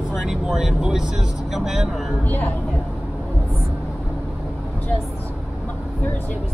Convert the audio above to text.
For any more invoices to come in, or? Yeah. It's just Thursday was.